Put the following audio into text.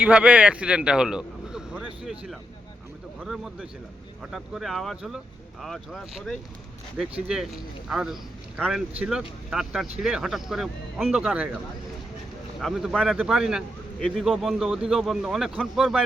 কিভাবে অ্যাক্সিডেন্টটা হলো? আমি তো ঘরে শুয়েছিলাম, আমি তো ঘরের মধ্যে ছিলাম। হঠাৎ করে আওয়াজ হলো, আওয়াজ হওয়ার পরেই দেখছি যে আর কারেন্ট ছিল, তারটা ছিঁড়ে হঠাৎ করে অন্ধকার হয়ে গেল। আমি তো বাইরাতে পারি না, এদিকেও বন্ধ ওদিকেও বন্ধ। অনেকক্ষণ পর বাইরে।